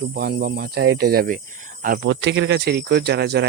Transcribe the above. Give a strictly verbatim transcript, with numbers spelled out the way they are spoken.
বান বা মাচা এঁটে যাবে। আর প্রত্যেকের কাছে রিকোয়েস্ট, যারা যারা।